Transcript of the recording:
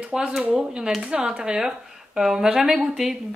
3 €, il y en a 10 à l'intérieur. On n'a jamais goûté, donc.